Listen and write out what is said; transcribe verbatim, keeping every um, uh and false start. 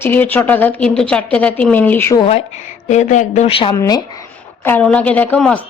ছটা দাঁত, কিন্তু চারটে দাঁতই মেনলি শো হয়, যেহেতু একদম সামনে। আর ওনাকে দেখো মস্ত।